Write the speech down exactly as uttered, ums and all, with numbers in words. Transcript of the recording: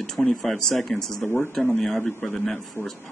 To twenty-five seconds, is the work done on the object by the net force.